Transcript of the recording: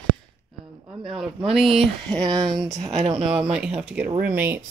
I'm out of money, and I don't know, I might have to get a roommate.